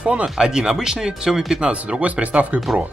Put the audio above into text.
Один обычный Xiaomi 15, другой с приставкой Pro.